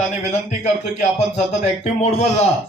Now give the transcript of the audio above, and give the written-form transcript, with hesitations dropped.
आणि विनंती करतो की आपण सतत ॲक्टिव्ह मोडवर राहा.